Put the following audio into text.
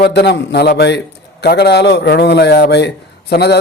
వర్ధనం 40, కాకడాలు 250, సన్నజాతి.